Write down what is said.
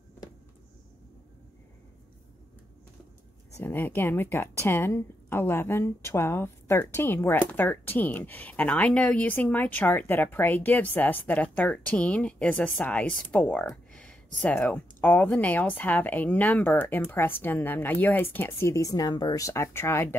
So again, we've got 10, 11, 12, 13. We're at 13. And I know using my chart that Aprés gives us that a 13 is a size 4. So all the nails have a number impressed in them. Now, you guys can't see these numbers. I've tried to